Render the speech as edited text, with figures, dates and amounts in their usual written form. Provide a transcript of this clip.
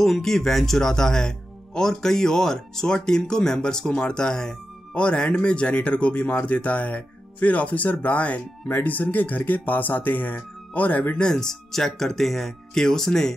उनकी वैन चुराता है और कई और स्वाट टीम को मेंबर्स को मारता है और एंड में जेनिटर को भी मार देता है। फिर officer Brian medicine के घर के पास आते हैं और एविडेंस चेक करते हैं कि उसने